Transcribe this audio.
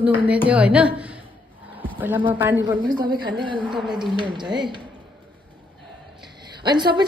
हुँदै थियो होइन। पहिला म पानी पर्नु, तपाईँ खाँदै खानु, तपाईँलाई ढिलो हुन्छ है। अनि सबै।